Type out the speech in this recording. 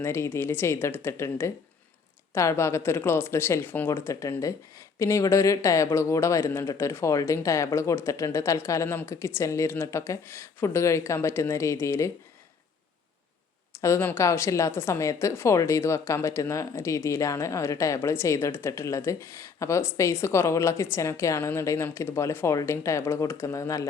രീതിയിൽ ചെയ്തെടുത്തിട്ടുണ്ട്. താഴ്ഭാഗത്തൊരു ക്ലോസ്ഡ് ഷെൽഫും കൊടുത്തിട്ടുണ്ട്. പിന്നെ ഇവിടെ ഒരു ടേബിൾ കൂടെ വരുന്നുണ്ട് കേട്ടോ. ഒരു ഫോൾഡിങ് ടേബിൾ കൊടുത്തിട്ടുണ്ട്. തൽക്കാലം നമുക്ക് കിച്ചണിലിരുന്നിട്ടൊക്കെ ഫുഡ് കഴിക്കാൻ പറ്റുന്ന രീതിയിൽ, അത് നമുക്ക് ആവശ്യമില്ലാത്ത സമയത്ത് ഫോൾഡ് ചെയ്ത് വെക്കാൻ പറ്റുന്ന രീതിയിലാണ് ആ ഒരു ടേബിൾ ചെയ്തെടുത്തിട്ടുള്ളത്. അപ്പോൾ സ്പേസ് കുറവുള്ള കിച്ചണൊക്കെ ആണെന്നുണ്ടെങ്കിൽ നമുക്കിതുപോലെ ഫോൾഡിങ് ടേബിൾ കൊടുക്കുന്നത് നല്ല.